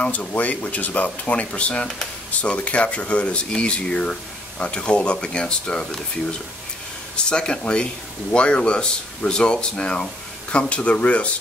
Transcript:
Of weight, which is about 20%, so the CaptureHood is easier to hold up against the diffuser. Secondly, wireless results now come to the wrist.